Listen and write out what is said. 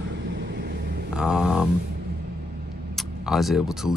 I was able to